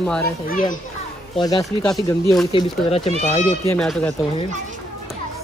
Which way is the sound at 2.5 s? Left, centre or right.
Left.